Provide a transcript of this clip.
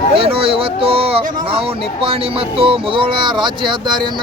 ಏನು ಇವತ್ತು ನಾವು ನಿಪ್ಪಾಣಿ ಮತ್ತು ಮುಧೋಳ ರಾಜ್ಯ ಹೆದ್ದಾರಿಯನ್ನು.